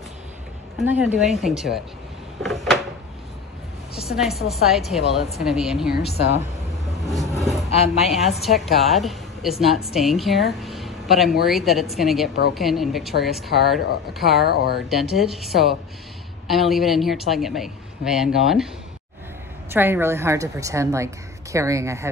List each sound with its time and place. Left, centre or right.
0.7 s a woman's voice: centre
3.9 s a woman's voice: centre
6.1 s a woman's voice: left
7.1 s vehicle: centre
7.7 s a woman's voice: centre
8.1 s a woman's voice: centre
14.4 s a woman's voice: left
14.9 s a woman's voice: centre
19.7 s a woman's voice: centre